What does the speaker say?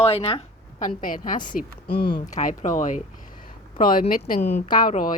อยนะ1,850ขายพลอย พลอยเม็ดหนึ่ง900